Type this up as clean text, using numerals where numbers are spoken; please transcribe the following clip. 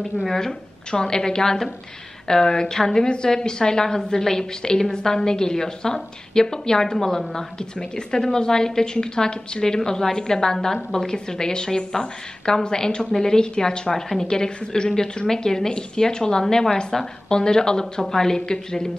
Bilmiyorum. Şu an eve geldim. Kendimizce bir şeyler hazırlayıp işte elimizden ne geliyorsa yapıp yardım alanına gitmek istedim özellikle, çünkü takipçilerim özellikle benden Balıkesir'de yaşayıp da Gamze en çok nelere ihtiyaç var? Hani gereksiz ürün götürmek yerine ihtiyaç olan ne varsa onları alıp toparlayıp götürelim.